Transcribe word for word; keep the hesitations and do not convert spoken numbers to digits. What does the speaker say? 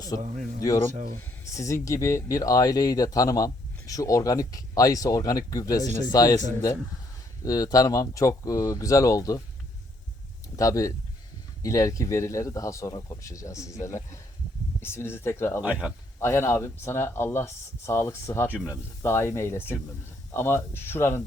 Amin, amin, diyorum. Sağ olun. Sizin gibi bir aileyi de tanımam. Şu organik Aysa organik gübresinin Aysa sayesinde e, tanımam. Çok e, güzel oldu. Tabii ileriki verileri daha sonra konuşacağız sizlerle. İsminizi tekrar alayım. Ayhan. Ayhan abim, sana Allah s- sağlık, sıhhat Cümlemize. daim eylesin. Cümlemize. Ama şuranın